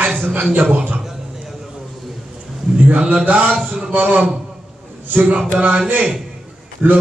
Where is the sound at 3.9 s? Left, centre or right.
Right.